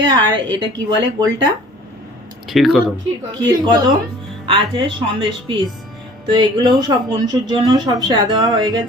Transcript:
আর এটা কি বলে গোলটা? ক্ষীরকদম। ক্ষীর কদম আছে, সন্দেশ পিস। তো এগুলোও সব বংশুর জন্য সব সেরা দেওয়া হয়ে গেছে।